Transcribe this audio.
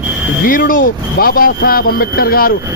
వీరుడు బాబాసాహెబ్ అంబేద్కర్ గారు.